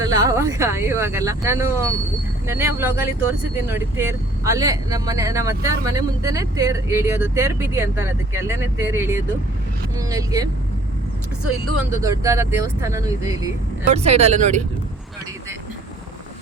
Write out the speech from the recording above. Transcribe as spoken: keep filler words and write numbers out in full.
ಅಲ್ಲ ಆವಾಗ, ಇವಾಗಲ್ಲ. ನಾನು ನೆನ್ನೆ ವ್ಲಾಗಲ್ಲಿ ತೋರಿಸಿದ್ದೀನಿ ನೋಡಿ ತೇರ್. ಅಲ್ಲೇ ನಮ್ಮ ಮನೆ, ನಮ್ಮ ಅತ್ತೆಯವ್ರ ಮನೆ ಮುಂದೆನೆ ತೇರ್ ಎಳಿಯೋದು. ತೇರ್ ಬೀದಿ ಅಂತಾರೆ ಅದಕ್ಕೆ. ಅಲ್ಲೇನೆ ತೇರ್ ಎಳಿಯೋದು ಹ್ಮ್, ಇಲ್ಲಿಗೆ. ಸೊ ಇಲ್ಲೂ ಒಂದು ದೊಡ್ಡದಾದ ದೇವಸ್ಥಾನನೂ ಇದೆ ಇಲ್ಲಿ ರೋಡ್ ಸೈಡ್ ಅಲ್ಲ. ನೋಡಿ ನೋಡಿ ಇದೆ.